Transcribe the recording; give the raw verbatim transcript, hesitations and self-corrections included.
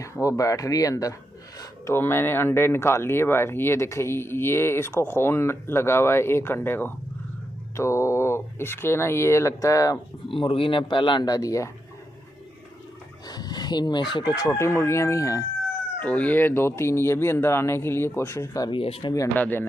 वो बैठ रही है अंदर। तो मैंने अंडे निकाल लिए बाहर। ये देखे, ये इसको खून लगा हुआ है एक अंडे को, तो इसके ना ये लगता है मुर्गी ने पहला अंडा दिया है। इनमें से कुछ छोटी मुर्गियां भी हैं, तो ये दो तीन ये भी अंदर आने के लिए कोशिश कर रही है, इसने भी अंडा देना।